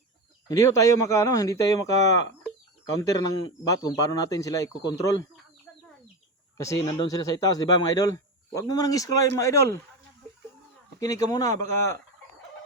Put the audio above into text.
Hindi tayo maka counter ng bat kung paano natin sila i-control. Kasi nandun sila sa itaas, di ba, mga idol? Huwag mo munang scroll, mga idol. Makinig ka muna, baka.